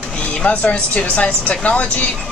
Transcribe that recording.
The Masdar Institute of Science and Technology.